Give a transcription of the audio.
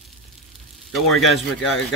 Don't worry, guys. I